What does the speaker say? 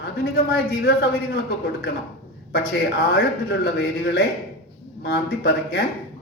ആധുനികമായ ജീവിത സൗകര്യങ്ങളൊക്കെ കൊടുക്കണം, പക്ഷേ ആഴത്തിലുള്ള വേരുകളെ മാന്തി പറിക്കാൻ.